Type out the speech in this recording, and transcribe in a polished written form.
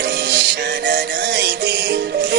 Sana naidi.